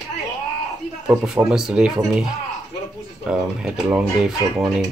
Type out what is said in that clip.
Poor performance today for me. Had a long day from morning.